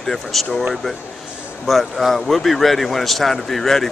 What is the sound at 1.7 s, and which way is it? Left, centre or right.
A man's voice, centre.